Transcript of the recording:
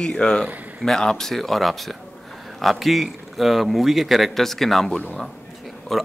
मैं आपसे और आपसे आपकी मूवी के कैरेक्टर्स के नाम बोलूँगा और।